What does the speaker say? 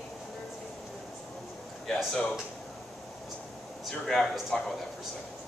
Yeah, so zero gravity, let's talk about that for a second.